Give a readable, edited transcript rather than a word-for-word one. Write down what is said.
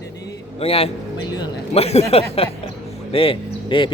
เป็นไง ไม่เรื่องเลย ไม่ นี่นี่